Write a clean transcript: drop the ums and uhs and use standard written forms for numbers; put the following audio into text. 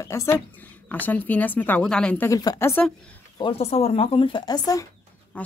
الفقاسه عشان في ناس متعوده على إنتاج الفقاسه، فقلت أصور معاكم الفقاسه.